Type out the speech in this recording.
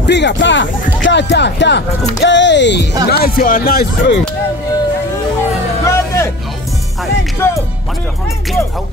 Piga pa ta ta ta. Hey, nice one, nice one. Twende. Go.